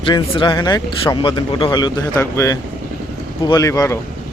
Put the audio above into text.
Prince রাহেন 1 সোমবার দিন পটুয়াখালীর উদ্দেশ্যে থাকবে পূবালী 12।